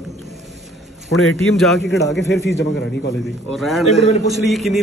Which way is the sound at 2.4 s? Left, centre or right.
Left.